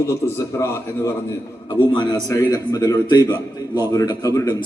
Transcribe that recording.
റൗദത്തു സഹ്റ എന്ന് പറഞ്ഞ് അബൂമാന സയ്യിദ് അഹമ്മദ് അൽ ഉതൈബ അള്ളാഹുരുടെ ഖബറിടം.